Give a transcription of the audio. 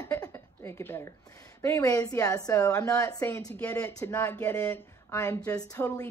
Make it better. But anyways, yeah, so I'm not saying to get it, to not get it. I'm just totally